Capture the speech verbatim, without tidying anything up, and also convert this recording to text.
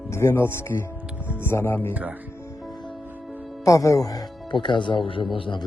Dwie nocki za nami. Tak. Paweł pokazał, że można.